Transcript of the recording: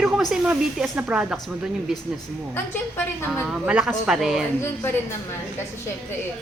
Pero kumusta yung mga BTS na products mo doon, yung business mo? Andyan pa rin naman po. Ah, malakas pa rin. Opo, andyan pa rin naman. Kasi syempre, eh,